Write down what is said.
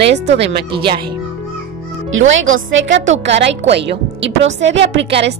Resto de maquillaje. Luego seca tu cara y cuello y procede a aplicar